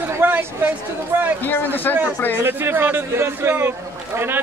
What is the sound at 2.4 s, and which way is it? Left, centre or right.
Speech, right.